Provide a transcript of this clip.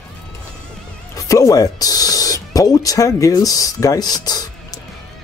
Floette, Poltergeist.